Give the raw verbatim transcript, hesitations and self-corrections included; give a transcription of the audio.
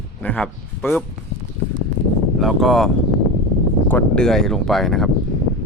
นะครับปุ๊บ แล้วก็ กดเดือยลงไปนะครับ